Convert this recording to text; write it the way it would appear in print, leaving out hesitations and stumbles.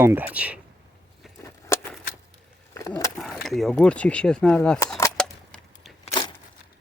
Oglądać. No, tu jogurcik się znalazł.